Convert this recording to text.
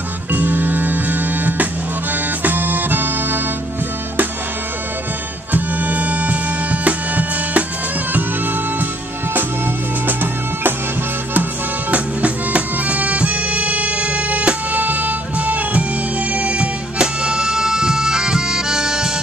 (no speech)